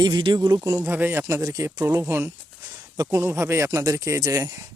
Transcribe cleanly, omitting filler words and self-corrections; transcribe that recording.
এই ভিডিওগুলো কোনোভাবেই আপনাদেরকে প্রলোভন বা কোনোভাবেই আপনাদেরকে যে